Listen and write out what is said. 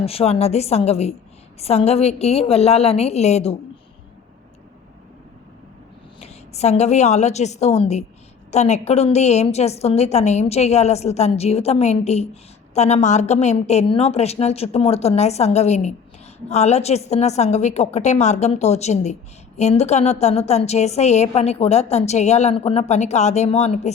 అన్షు అన్నది సంఘవి. సంఘవికి వెళ్ళాలని లేదు. సంఘవి ఆలోచిస్తూ ఉంది. తనెక్కడుంది? ఏం చేస్తుంది? తను ఏం చెయ్యాలి? అసలు తన జీవితం ఏంటి? తన మార్గం ఏమిటి? ఎన్నో ప్రశ్నలు చుట్టుముడుతున్నాయి సంఘవిని. ఆలోచిస్తున్న సంఘవికి ఒక్కటే మార్గం తోచింది. ఎందుకనో తను చేసే ఏ పని కూడా తను చేయాలనుకున్న పని కాదేమో అనిపిస్తుంది.